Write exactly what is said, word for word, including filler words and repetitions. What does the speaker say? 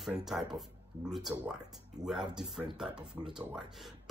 Different type of Glutawhite. We have different type of Glutawhite.